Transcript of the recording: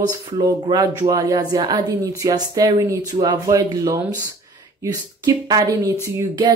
Flour gradually. As you are adding it, you are stirring it to avoid lumps. You keep adding it till you get